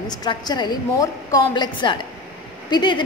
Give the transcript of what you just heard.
Structurally more complex ആണ്. പിന്നെ.